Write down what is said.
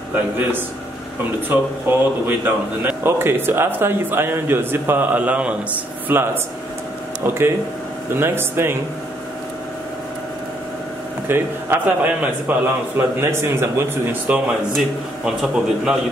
Like this, from the top all the way down. Okay, so after you've ironed your zipper allowance flat, okay, the next thing, okay, after I've ironed my zipper allowance flat, the next thing is I'm going to install my zip on top of it. Now you